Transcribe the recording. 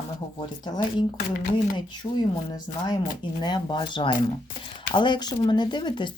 Говорять, але інколи ми не чуємо, не знаємо і не бажаємо. Але якщо ви мене дивитесь,